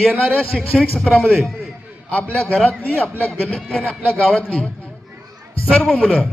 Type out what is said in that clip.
येणाऱ्या शैक्षणिक सत्रामध्ये आपल्या घरातली, आपल्या गल्लीतली आणि आपल्या गावातली सर्व मुलं.